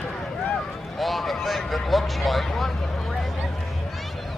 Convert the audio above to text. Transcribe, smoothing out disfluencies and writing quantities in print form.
On the thing that looks like.